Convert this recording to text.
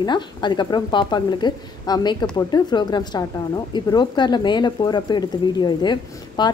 அதுக்கப்புறம் பாப்பாங்களுக்கு மேக்கப் போட்டு program start ஆகணும். இப்போ ரோப் காரில் மேலே போகிறப்ப எடுத்த வீடியோ இது.